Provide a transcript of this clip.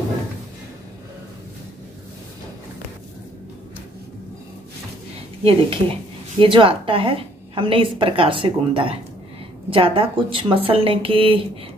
ये देखिए, ये जो आटा है हमने इस प्रकार से गूंदा है। ज़्यादा कुछ मसलने की